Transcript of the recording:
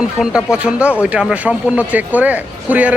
ফোনটা পছন্দ ওইটা আমরা সম্পূর্ণ চেক করে কুরিয়ারের।